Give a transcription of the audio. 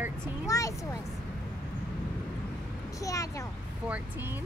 13. Rhinoceros. Cattle. 14.